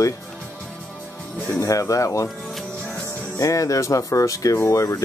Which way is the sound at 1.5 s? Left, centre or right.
Left.